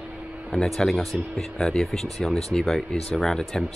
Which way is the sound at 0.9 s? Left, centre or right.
Centre.